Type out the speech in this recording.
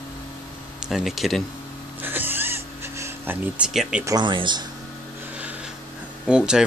Only kidding. I need to get me pliers. Walked over.